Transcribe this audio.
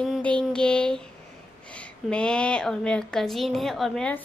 देंगे। मैं और मेरा कजिन है और मेरा।